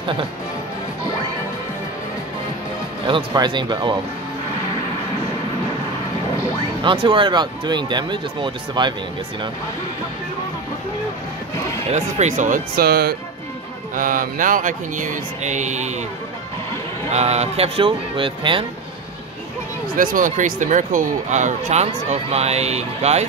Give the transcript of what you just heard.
That's not surprising, but oh well. I'm not too worried about doing damage, it's more just surviving, I guess, you know? Yeah, this is pretty solid. So now I can use a capsule with Pan. So this will increase the miracle chance of my guys.